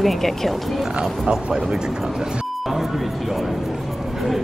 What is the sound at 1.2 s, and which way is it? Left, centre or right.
Speech, centre.